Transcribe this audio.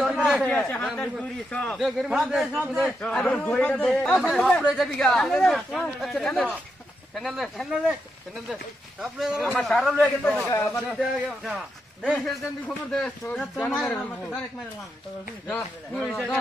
হাতের ঘড়ি সব। দে, ঘড়ি দে, সব দে। আমার ঘড়িটা দে। সব লয়ে যাবি গা। স্যান্ডেল দে, স্যান্ডেল দে, স্যান্ডেল দে। আমার সারা লয়ে গেছে গা। আমার এটা পুলিশের খবর দে, সব। ডাইরেক্ট মারলাম। যা।